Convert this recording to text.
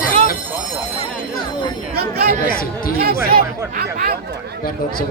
ครับ แล้วก็สิทธิ์ที่ บ้านโนนส